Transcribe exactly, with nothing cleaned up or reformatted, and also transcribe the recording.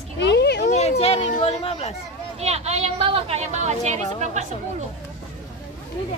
Ini yang cherry dua lima belas. Iya, uh, yang bawah Kak, yang bawah cherry seperempat sepuluh.